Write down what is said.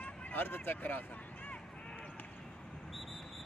अर्ध चक्रासन।